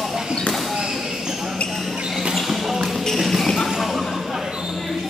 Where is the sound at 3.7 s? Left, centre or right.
Centre.